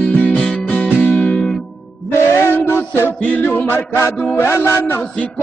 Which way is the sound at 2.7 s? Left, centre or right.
Left.